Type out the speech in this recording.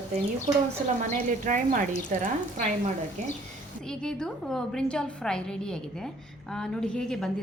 ನೀವು ಕೂಡ ಒಂದ್ಸಲ ಮನೆಯಲ್ಲಿ ಟ್ರೈ ಮಾಡಿ ಈ ಥರ ಫ್ರೈ ಮಾಡೋಕ್ಕೆ. ಈಗ ಇದು ಬ್ರಿಂಜಾಲ್ ಫ್ರೈ ರೆಡಿಯಾಗಿದೆ. ನೋಡಿ ಹೇಗೆ ಬಂದಿದೆ.